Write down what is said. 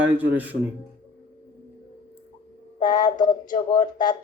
আরেকজনের শুনি। তা দত জবর তাদ।